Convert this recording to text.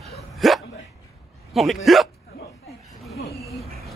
Come on, nigga.